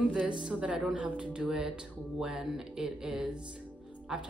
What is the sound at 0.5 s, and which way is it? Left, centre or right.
Speech, right.